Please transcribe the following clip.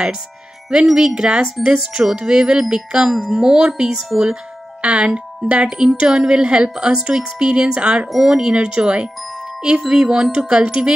When we grasp this truth, we will become more peaceful, and that in turn will help us to experience our own inner joy. If we want to cultivate